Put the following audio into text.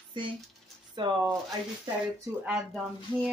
See? So I decided to add them here.